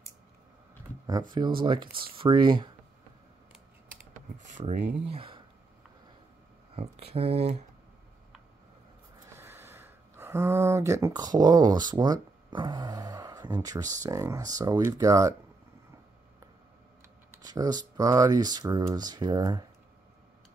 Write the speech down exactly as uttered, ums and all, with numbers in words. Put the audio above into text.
That feels like it's free. Free. Okay. Oh, getting close. What? Oh, interesting. So we've got just body screws here.